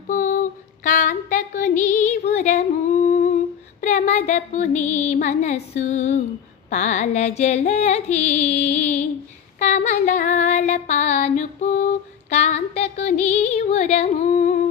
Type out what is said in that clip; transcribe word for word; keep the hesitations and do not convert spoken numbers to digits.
కాంతకు నీవురము, ప్రమదపు నీ మనసు పాల జలధి. కమలాల పానుపు కాంతకు నీవురము.